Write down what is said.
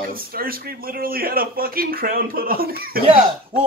Starscream literally had a fucking crown put on him. Yeah, well,